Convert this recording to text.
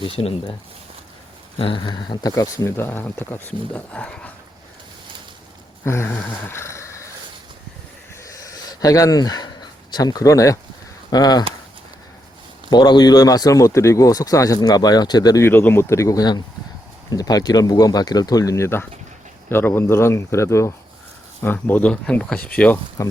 계시는데, 안타깝습니다. 안타깝습니다. 하여간 참 그러네요. 뭐라고 위로의 말씀을 못 드리고 속상하셨는가 봐요. 제대로 위로도 못 드리고 그냥 이제 무거운 발길을 돌립니다. 여러분들은 그래도 모두 행복하십시오.